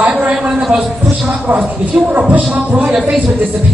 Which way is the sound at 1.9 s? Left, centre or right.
Right.